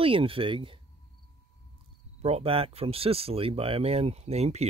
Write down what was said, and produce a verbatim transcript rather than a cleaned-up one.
Fig brought back from Sicily by a man named Peter.